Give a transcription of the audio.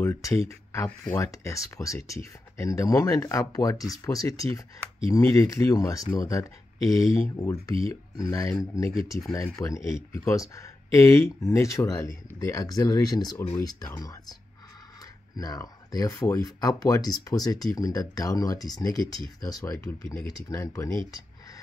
Will take upward as positive. And the moment upward is positive, immediately you must know that A will be negative 9.8, because A, naturally, the acceleration is always downwards. Now, therefore, if upward is positive, means that downward is negative. That's why it will be negative 9.8.